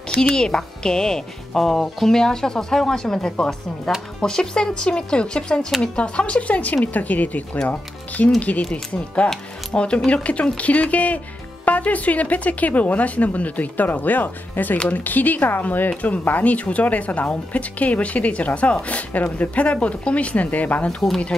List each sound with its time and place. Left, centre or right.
0.4 s speech: centre; by 20.9 s left
21.3 s speech: centre